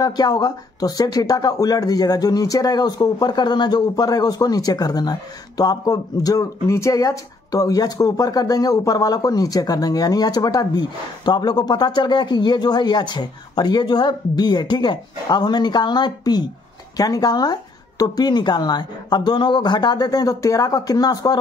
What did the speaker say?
क्या होगा, तो सेक थीटा का उलट दीजिएगा, जो नीचे रहेगा उसको ऊपर कर देना, जो ऊपर रहेगा उसको नीचे कर देना है। तो आपको जो नीचे एच, तो एच को ऊपर कर देंगे, ऊपर वाला को नीचे कर देंगे, यानी एच बटा बी। तो आप लोग को पता चल गया कि ये जो है एच है और ये जो है बी है, ठीक है। अब हमें निकालना है पी, क्या निकालना है, तो पी निकालना है। अब दोनों को घटा देते हैं तो 13 का कितना स्क्वायर।